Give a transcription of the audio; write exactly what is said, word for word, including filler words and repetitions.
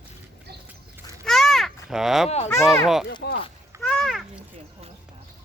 ครับพ่อพ่อ เรียกพ่อ